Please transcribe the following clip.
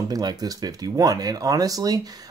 Something like this 51. And honestly,